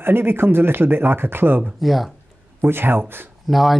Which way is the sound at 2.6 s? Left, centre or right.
Right.